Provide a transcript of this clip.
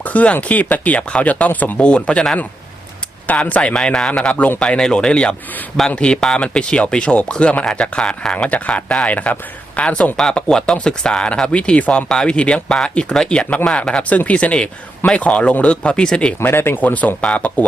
เครื่องคีบตะเกียบเขาจะต้องสมบูรณ์เพราะฉะนั้น การใส่ไม้น้ำนะครับ ลงไปในโหลได้เหลี่ยม บางทีปลามันไปเฉี่ยวไปโฉบเครื่องมันอาจจะขาดหางมันจะขาดได้นะครับ การส่งปลาประกวดต้องศึกษานะครับ วิธีฟอร์มปลาวิธีเลี้ยงปลาอีกละเอียดมากๆนะครับ ซึ่งพี่เซนเอกไม่ขอลงลึกเพราะพี่เซนเอกไม่ได้เป็นคนส่งปลาประกวด